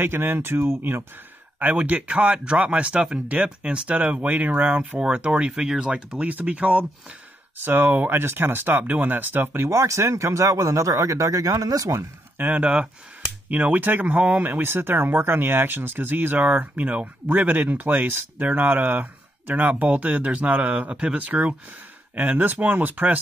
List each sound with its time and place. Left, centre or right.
0.0 s speech: right
1.6 s speech: right
5.0 s speech: centre; by 9.7 s right
9.7 s speech: right
12.4 s speech: right